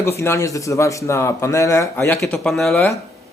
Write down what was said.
Finalnie zdecydowałem się na panele. A jakie to panele?